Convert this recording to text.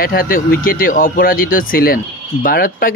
হাতে উইকেটে অপরাজিত ছিলেন। ভারত।